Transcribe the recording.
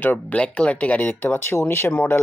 Black colour একটি গাড়ি দেখতে পাচ্ছি, 19-এর মডেল।